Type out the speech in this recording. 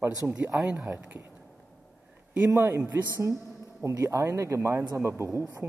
Weil es um die Einheit geht. Immer im Wissen um die eine gemeinsame Berufung.